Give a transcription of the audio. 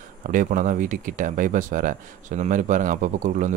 அப்படியே போனால் தான் வீட்டுக்கிட்ட பைபாஸ் வேறு. ஸோ இந்த மாதிரி பாருங்கள், அப்பப்போ குறுக்கில் வந்து.